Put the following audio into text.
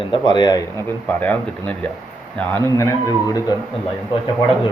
എന്താ പറയുക, ഇതിനെക്കുറിച്ച് പറയാൻ കിട്ടണില്ല. ഞാനും ഇങ്ങനെ ഒരു വീട് കണ്ടില്ല, എന്താ ഒച്ചപ്പാടൊക്കെ.